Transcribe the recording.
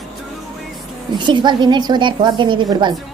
Six bulb we made so that four of them may be good bulb.